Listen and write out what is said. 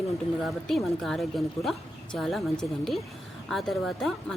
ఉంటుంది కాబట్టి మనకు ఆరోగ్యానికి కూడా చాలా మంచిదండి. ఆ తర్వాత.